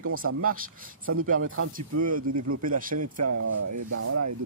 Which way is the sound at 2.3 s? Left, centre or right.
Right.